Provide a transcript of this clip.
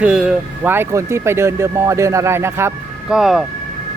คือไว้คนที่ไปเดินเดอะมอลล์เดินอะไรนะครับ ก็